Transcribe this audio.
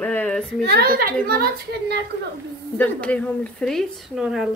سميتو درت بعض المرات كناكلو. درت ليهم الفريت نورها.